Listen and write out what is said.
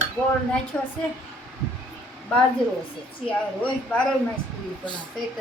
ગોળ નાખ્યો છે, બાજરો છે. પછી આ રોજ 12 માસ પૂરી પણ.